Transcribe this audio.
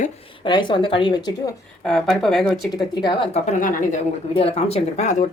Rice வந்து கழுவி வச்சுட்டு, பருப்பை வேக வச்சுட்டு கத்திரிக்காய், அதுக்கப்புறம் தான் நான் இதை உங்களுக்கு வீடியோவில் காமிச்சிருந்துருப்பேன். அது ஒரு.